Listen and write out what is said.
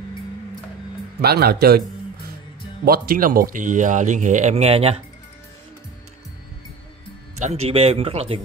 Bác nào chơi Boss 901 thì liên hệ em nghe nha. Đánh GB cũng rất là tuyệt.